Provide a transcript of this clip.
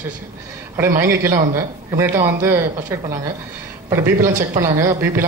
அப்படியே மயங்கி கீழே வந்தேன். இமீடியட்டாக வந்து ஃபஸ்ட் எய்ட் பண்ணாங்க. பட் பிபிலாம் செக் பண்ணாங்க. பிபிலாம்.